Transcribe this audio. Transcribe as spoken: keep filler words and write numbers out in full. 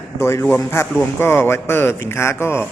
โดยรวมภาพรวมก็ Viper สินค้าก็